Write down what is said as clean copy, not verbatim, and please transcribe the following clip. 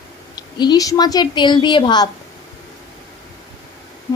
ইলিশ মাছের তেল দিয়ে ভাত।